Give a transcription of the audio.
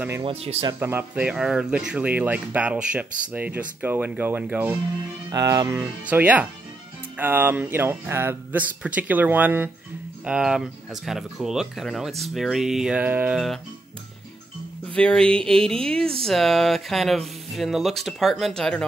I mean, once you set them up, they are literally like battleships. They just go and go and go. So yeah, you know, this particular one has kind of a cool look. I don't know, it's very, very 80s, kind of in the looks department. I don't know.